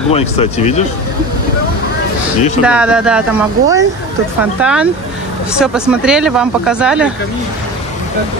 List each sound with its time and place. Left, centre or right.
0.1 s speech: centre
2.6 s speech: centre